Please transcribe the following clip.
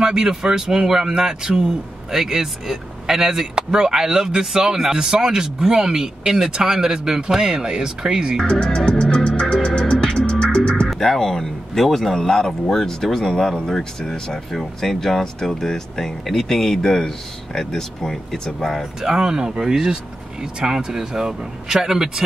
Might be the first one where I'm not too, like, and as it, bro, I love this song now. The song just grew on me in the time that it's been playing. Like, it's crazy. That one, there wasn't a lot of words. There wasn't a lot of lyrics to this, I feel. SAINt JHN still did his thing. Anything he does at this point, it's a vibe. I don't know, bro. He's talented as hell, bro. Track number 10.